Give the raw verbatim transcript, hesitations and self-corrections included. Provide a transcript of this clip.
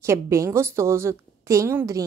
Que é bem gostoso, tem um drink.